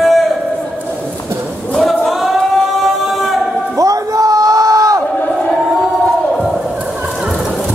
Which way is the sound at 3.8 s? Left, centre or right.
Right.